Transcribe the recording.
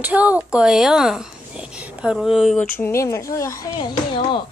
채워볼 거예요. 네, 바로 이거 준비물 소개하려 해요.